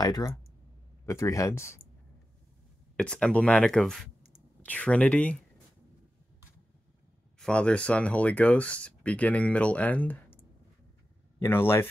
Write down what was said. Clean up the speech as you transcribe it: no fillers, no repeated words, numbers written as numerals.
Hydra, the three heads. It's emblematic of Trinity, Father, Son, Holy Ghost, beginning, middle, end. You know, life.